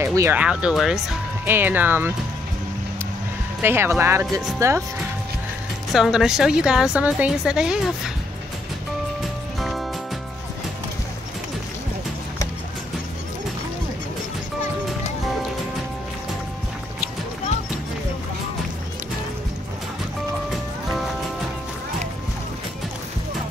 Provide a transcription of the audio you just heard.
We are outdoors, and they have a lot of good stuff. So I'm going to show you guys some of the things that they have.